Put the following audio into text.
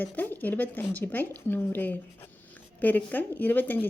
75/100 பெருக்கல் 25.